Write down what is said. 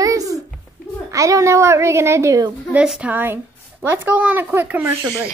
I don't know what we're gonna do this time. Let's go on a quick commercial break.